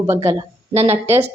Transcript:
ಬಗ್ಗಲ್ಲ. ನನ್ನ ಟೆಸ್ಟ್.